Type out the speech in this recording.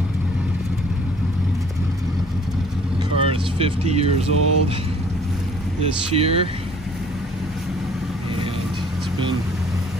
Car is 50 years old this year, and it's been